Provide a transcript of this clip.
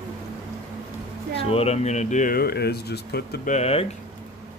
So what I'm going to do is just put the bag.